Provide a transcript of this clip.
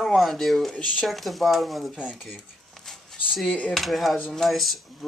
What I want to do is check the bottom of the pancake. See if it has a nice